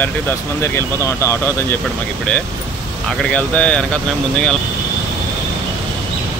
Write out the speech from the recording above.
డైరెక్ట్గా దర్శనం దగ్గరికి వెళ్ళిపోతాం అంటే ఆటో అని చెప్పాడు మాకు ఇప్పుడే. అక్కడికి వెళ్తే వెనకాతలే ముందుగా.